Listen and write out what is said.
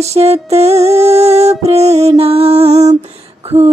शत प्रणाम।